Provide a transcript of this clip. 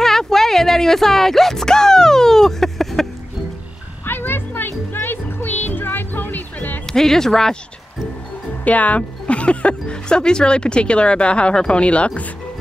Halfway, and then he was like, let's go! I risked my nice, clean, dry pony for this. He just rushed. Yeah. Sophie's really particular about how her pony looks.